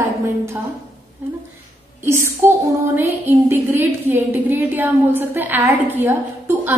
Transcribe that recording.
Fragment था, है ना, इसको उन्होंने इंटीग्रेट किया, इंटीग्रेट या हम बोल सकते हैं ऐड किया टू।